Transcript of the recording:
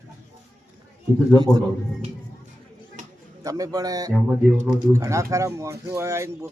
એ તો જમવાનો છે. તમે પણ એમાં દેવનો દોષ. ઘણા ખરા માણસો આવીને.